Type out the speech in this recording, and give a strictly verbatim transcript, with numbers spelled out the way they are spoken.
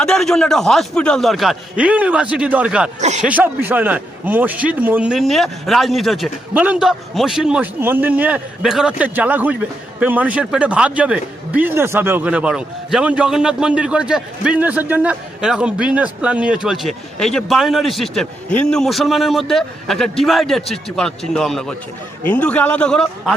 তাদের জন্য একটা হসপিটাল দরকার, ইউনিভার্সিটি দরকার, সেসব বিষয় নয়। মসজিদ মন্দির নিয়ে রাজনীতি হচ্ছে। বলুন তো, মসজিদ মস- মন্দির নিয়ে বেকারত্বের জ্বালা খুঁজবে, পে- মানুষের পেটে ভাত যাবে, বিজনেস হবে ওখানে বরং। যেমন জগন্নাথ মন্দির করেছে বিজনেসের জন্য, এরকম বিজনেস প্ল্যান নিয়ে চলছে। এই যে বাইনারি সিস্টেম, হিন্দু মুসলমানের মধ্যে একটা ডিভাইডেড সৃষ্টি করার চিন্তা ভাবনা করছে। হিন্দুকে আলাদা করো।